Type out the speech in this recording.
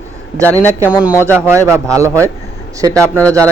জানি না কেমন মজা হয় বা ভালো হয়, সেটা আপনারা যারা।